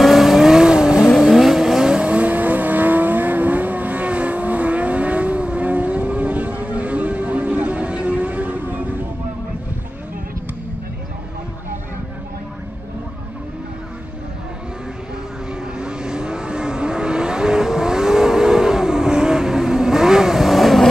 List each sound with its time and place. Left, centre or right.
0.0 s vehicle: centre
1.1 s vehicle: centre; by 8.8 s right
15.8 s vehicle: centre